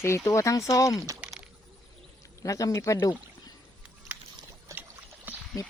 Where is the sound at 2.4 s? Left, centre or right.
Left.